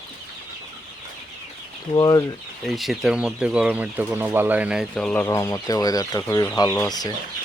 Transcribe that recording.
তো আর এই শীতের মধ্যে গরমের তো কোনো বালাই নাই, তো আল্লাহর রহমতে ওয়েদারটা খুবই ভালো আছে।